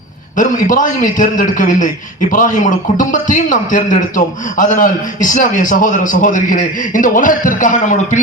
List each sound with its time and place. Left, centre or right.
0.3 s a man's voice: left